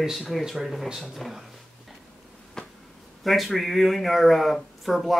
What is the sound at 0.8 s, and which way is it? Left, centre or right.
Speech, centre.